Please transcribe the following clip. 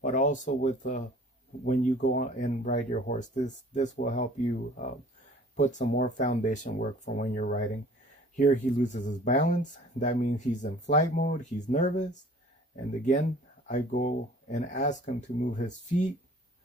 but also with when you go and ride your horse. This will help you put some more foundation work for when you're riding. Here he loses his balance. That means he's in flight mode. He's nervous. And again, I go and ask him to move his feet.